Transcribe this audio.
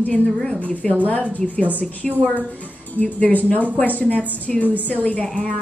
In the room. You feel loved, you feel secure. There's no question that's too silly to ask.